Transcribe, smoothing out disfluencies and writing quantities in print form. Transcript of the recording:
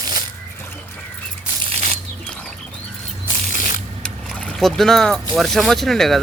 పొద్దున వర్షం వచ్చినుండే కదా.